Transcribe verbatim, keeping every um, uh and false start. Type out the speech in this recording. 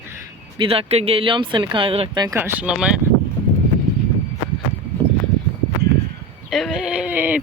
Bir dakika geliyorum seni kaydıraktan karşılamaya. Evet.